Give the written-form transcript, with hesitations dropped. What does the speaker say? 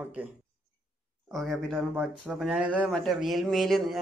Okay, അപ്പോൾ ഇതാണ് buds. അപ്പോൾ ഞാനിത് മറ്റേ റിയൽമിയിൽ.